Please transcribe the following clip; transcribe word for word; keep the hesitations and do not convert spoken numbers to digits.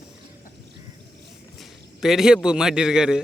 பெரிய பூ மாட்டியிருக்காரு.